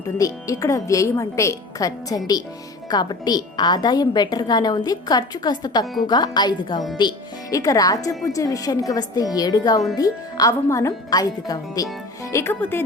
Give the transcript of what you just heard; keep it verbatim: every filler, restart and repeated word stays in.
ఉంటుంది. ఇక్కడ వ్యయం అంటే ఖర్చండి. కాబట్టి ఆదాయం బెటర్గానే ఉంది, ఖర్చు కాస్త తక్కువగా ఐదుగా ఉంది. ఇక రాజపూజ్య విషయానికి వస్తే ఏడుగా ఉంది, అవమానం ఐదుగా ఉంది. ఇకపోతే.